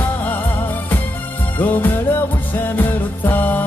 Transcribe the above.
Comme le rouge j'aime l'automne.